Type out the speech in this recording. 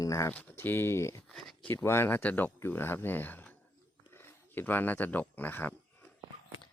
นะครับ ที่ คิดว่าน่าจะดกอยู่นะครับเนี่ย คิดว่าน่าจะดกนะครับ